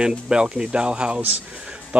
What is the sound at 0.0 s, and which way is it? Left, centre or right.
Speech, centre.